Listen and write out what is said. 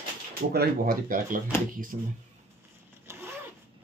वो कलर भी बहुत ही प्यारा कलर है, देखिए इसमें।